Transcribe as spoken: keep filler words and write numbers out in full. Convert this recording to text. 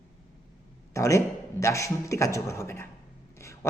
তাহলে দাসমুক্তি কার্যকর হবে না।